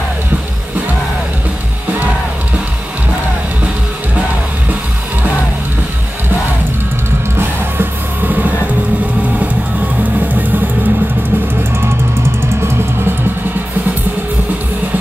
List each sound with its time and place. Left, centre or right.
7.3 s music: right
10.2 s music: right